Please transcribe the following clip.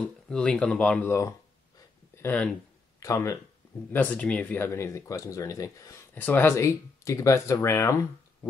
link on the bottom below, and comment, message me if you have any questions or anything. So it has 8 gigabytes of RAM.